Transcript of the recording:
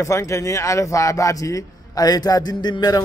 Faŋ ke ɲiŋ alifaa baa ti, a ye taa dindiŋ mereŋo.